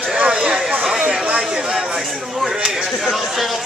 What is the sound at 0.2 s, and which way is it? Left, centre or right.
Chatter, right.